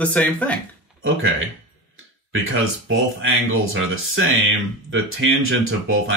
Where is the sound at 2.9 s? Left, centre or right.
Right.